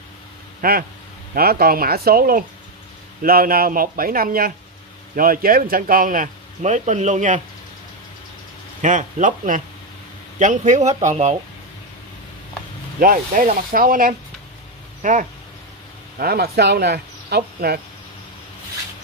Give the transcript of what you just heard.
Ha. Đó, còn mã số luôn. LN175 nha. Rồi chế bình xăng con nè, mới tinh luôn nha. Ha, lốc nè, chắn phiếu hết toàn bộ. Rồi đây là mặt sau anh em ha. Đó, mặt sau nè, ốc nè.